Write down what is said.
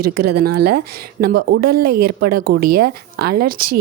இருக்கிறதுனால நம்ம உடலில் ஏற்படக்கூடிய அழற்சி.